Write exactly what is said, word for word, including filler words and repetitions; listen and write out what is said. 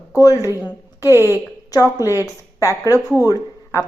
Cold drink, cake, chocolates, packed food.